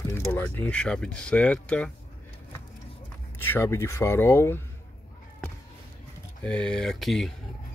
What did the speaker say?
Emboladinho, chave de seta, chave de farol. Aqui.